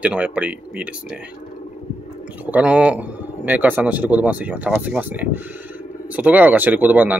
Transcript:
っていうのがやっぱりいいですね。他のメーカーさんのシェルコードバン製品は高すぎますね。外側がシェルコードバンなん